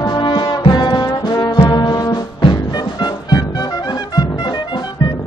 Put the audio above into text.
(no speech)